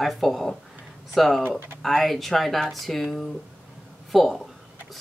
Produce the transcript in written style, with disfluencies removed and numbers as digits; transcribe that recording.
I fall. So I try not to fall.